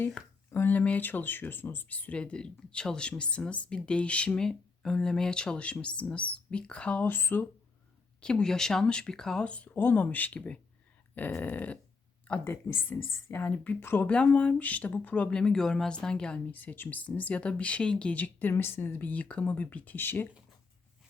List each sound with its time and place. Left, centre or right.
0.5 s speech: left
8.2 s speech: centre
12.5 s speech: left